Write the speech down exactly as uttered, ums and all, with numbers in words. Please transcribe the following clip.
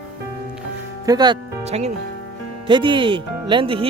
그러니까 자기 daddy land.